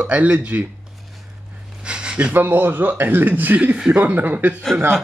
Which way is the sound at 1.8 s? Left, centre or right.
Centre.